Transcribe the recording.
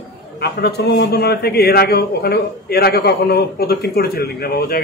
আপনারা শ্রম মন্ত্রণালয় থেকে এর আগে কখনো প্রদক্ষিণ করেছিলেন কিনা বা?